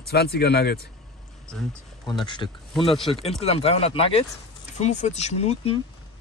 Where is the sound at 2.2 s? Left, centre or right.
Centre.